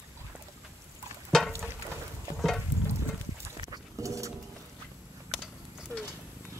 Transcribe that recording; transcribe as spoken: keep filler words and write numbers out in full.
Ừ.